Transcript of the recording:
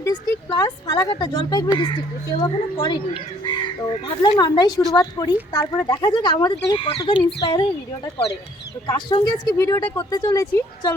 District plus Falakata Jalpaiguri ডিস্ট্রিক্টে কেউ এখনো করেনি। তো ভাবলাম আমরাই শুরুয়াত করি, তারপরে দেখা যাক আমাদের দেখে কতজন ইন্সপায়ার হয়ে ভিডিওটা করে। তো কার সঙ্গে আজকে ভিডিওটা করতে চলেছি, চলো।